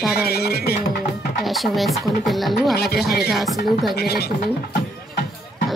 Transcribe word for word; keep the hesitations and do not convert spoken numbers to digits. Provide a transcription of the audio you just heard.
అవతారాలు వేషం వేసుకొని పిల్లలు, అలాగే హరిదాసులు, గంగిరెద్దులు.